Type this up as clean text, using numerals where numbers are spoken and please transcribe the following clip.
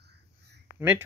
Mithu.